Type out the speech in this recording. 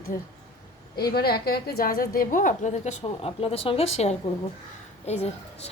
এইবারে একে একে যা যা দেবো আপনাদের সঙ্গে শেয়ার করব। এই যে।